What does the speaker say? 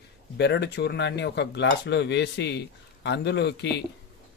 బెరడు చూర్ణాన్ని ఒక గ్లాసులో వేసి అందులోకి.